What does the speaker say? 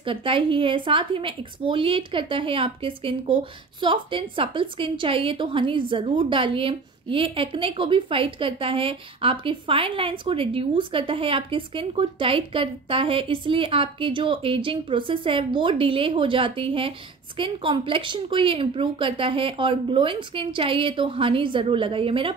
करता ही है, साथ ही में एक्सफोलिएट करता है आपके स्किन को। Soft and supple skin चाहिए तो हनी ज़रूर डालिए। ये एक्ने को भी फाइट करता है, आपके फाइन लाइंस को रिड्यूस करता है, आपकी स्किन को टाइट करता है, इसलिए आपकी जो एजिंग प्रोसेस है वो डिले हो जाती है। स्किन कॉम्प्लेक्शन को ये इम्प्रूव करता है और ग्लोइंग स्किन चाहिए तो हनी ज़रूर लगाइए। मेरा